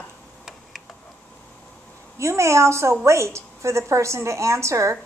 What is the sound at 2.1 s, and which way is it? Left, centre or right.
A woman's voice, right.